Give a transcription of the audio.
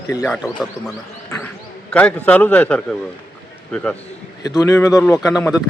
केलेले आठवतात तुम्हाला? काय चालूच आहे सारखं विकास. हे दोन्ही उमेदवार लोकांना मदत.